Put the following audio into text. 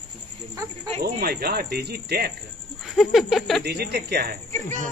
Oh my God, Digitech. Digitech क्या है?